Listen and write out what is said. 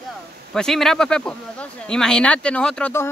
Pues sí, mira pues, Pepo. Imagínate nosotros dos.